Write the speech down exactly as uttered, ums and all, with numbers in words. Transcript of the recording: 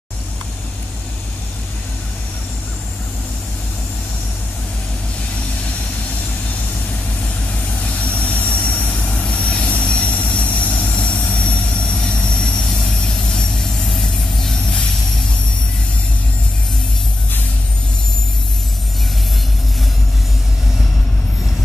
(no speech)